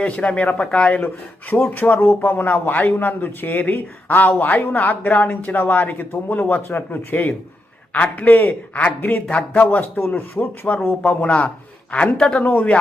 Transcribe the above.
చేసిన మిరపకాయలు సూక్ష్మ రూపమున వాయునందు చేరి ఆ వాయువును ఆగ్రాణించిన వారికి తుమ్ములు వచ్చినట్లు చేయును. అట్లే అగ్ని దగ్ధ వస్తువులు సూక్ష్మ రూపమున అంతటను.